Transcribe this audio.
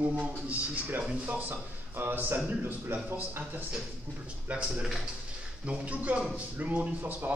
Moment ici scalaire d'une force s'annule lorsque la force intercepte, coupe l'axe delta. Donc tout comme le moment d'une force par